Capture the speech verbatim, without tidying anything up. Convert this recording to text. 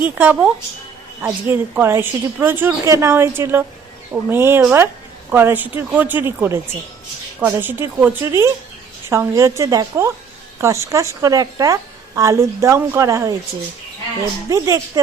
কি খাবো আজকে? কড়াইশুঁটি প্রচুর কেনা হয়েছিল। ও মেয়ে এবার কড়াইশুঁটির কচুরি করেছে। কড়াইশুঁটির কচুরি সঙ্গে হচ্ছে দেখো খসখস করে একটা আলুর দম করা হয়েছে, হেব্বি দেখতে।